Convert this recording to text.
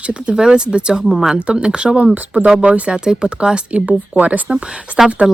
Що додивилися до цього моменту. Якщо вам сподобався цей подкаст і був корисним, ставте